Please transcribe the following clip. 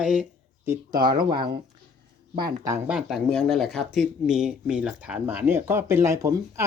ติดต่อระหว่าง บ้านต่างบ้านต่างเมืองนั่นแหละครับ ที่มีหลักฐานมาเนี่ยก็เป็นไรผม